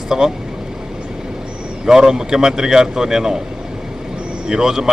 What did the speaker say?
వాస్తవం. గౌరవ ముఖ్యమంత్రి గారితో నేను ఈరోజు.